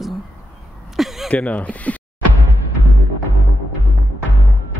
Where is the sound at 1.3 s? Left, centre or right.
Left.